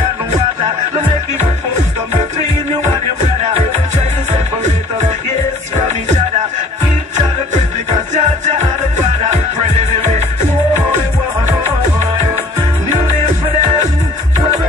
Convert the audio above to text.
And water. No make it folks come between you and your brother. Try to separate us, yes, from each other. Keep trying to pray because Jah Jah are the Father. Pray enemy, whoa, whoa, new name for them.